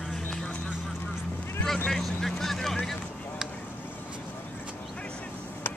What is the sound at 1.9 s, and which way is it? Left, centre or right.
Vehicle, centre.